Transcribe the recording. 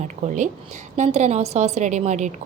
ಮಾಡ್ಕೊಳ್ಳಿ. ನಂತರ ನಾವು ಸಾಸ್ ರೆಡಿ ಮಾಡಿ.